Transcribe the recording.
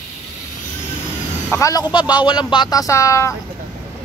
Akala ko ba bawal ang bata sa...